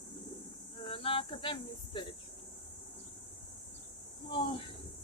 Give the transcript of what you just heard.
На Академмістечку. Ну,